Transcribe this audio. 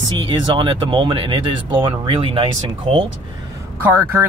Is on at the moment and it is blowing really nice and cold. Car currently